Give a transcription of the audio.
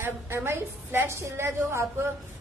MI flash sale है जो आपको।